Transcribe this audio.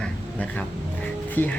นะครับ ที่